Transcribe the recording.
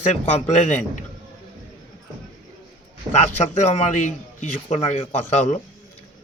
Complainant, তার সাথেও আমার এই কিছুক্ষণ আগে কথা হলো।